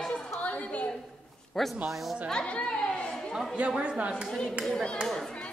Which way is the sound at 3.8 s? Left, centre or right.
Right.